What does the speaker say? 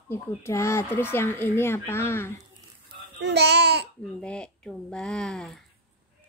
Ini kuda. Terus yang ini apa? Mbek. Mbek domba.